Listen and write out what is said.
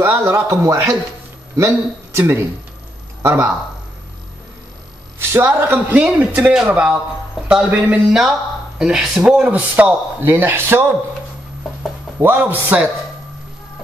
السؤال رقم 1 من تمرين 4. في السؤال رقم 2 من التمرين 4 طالبين منا نحسبوا ونبسطوا، لنحسب ونبسط.